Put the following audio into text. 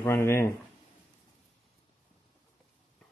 Run it in.